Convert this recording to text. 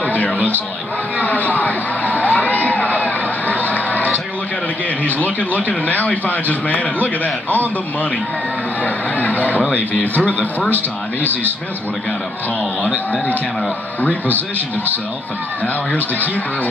There, looks like. Take a look at it again. He's looking, looking, and now he finds his man, and look at that, on the money. Well, if he threw it the first time, Easy Smith would have got a paw on it, and then he kind of repositioned himself, and now here's the keeper.